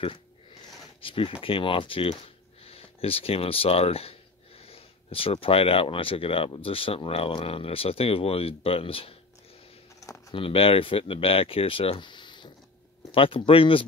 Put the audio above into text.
Speaker came off too. This came unsoldered. It sort of pried out when I took it out, but there's something rattling around there. So I think it was one of these buttons. And the battery fit in the back here, so if I could bring this